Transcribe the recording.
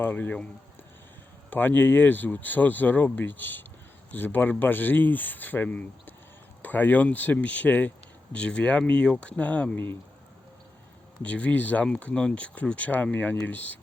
Panie Jezu, co zrobić z barbarzyństwem pchającym się drzwiami i oknami? Drzwi zamknąć kluczami anielskimi.